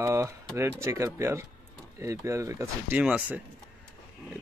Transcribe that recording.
Red checker pair, এই পেয়ারের কাছে ডিম আছে। এই